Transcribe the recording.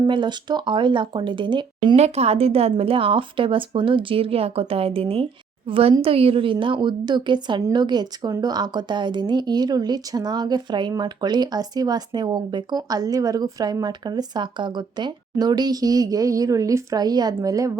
ml ಅಷ್ಟು oil ಹಾಕ್ಕೊಂಡಿದ್ದೀನಿ. ಎಣ್ಣೆ ಕಾದಿದ್ದಾದಮೇಲೆ half table spoon ಜೀರಿಗೆ ಹಾಕೋತಾ ಇದ್ದೀನಿ. ಒಂದು ಈರುಳ್ಳಿನ ಉದ್ದಕ್ಕೆ ಸಣ್ಣಗೆ ಹೆಚ್ಕೊಂಡು ಹಾಕೋತಾ ಇದ್ದೀನಿ. ಈರುಳ್ಳಿ ಚೆನ್ನಾಗಿ ಫ್ರೈ ಮಾಡ್ಕೊಳ್ಳಿ, ಹಸಿ ವಾಸನೆ ಹೋಗಬೇಕು, ಅಲ್ಲಿವರೆಗೂ ಫ್ರೈ ಮಾಡ್ಕೊಂಡ್ರೆ ಸಾಕಾಗುತ್ತೆ. ನೋಡಿ, ಹೀಗೆ ಈರುಳ್ಳಿ ಫ್ರೈ ಆದಮೇಲೆ.